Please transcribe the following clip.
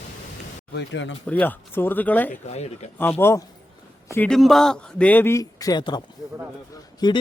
പോയിട്ട് വേണം. പ്രിയ സുഹൃത്തുക്കളെ, അപ്പോൾ ഹിഡിംബ ദേവി ക്ഷേത്രം.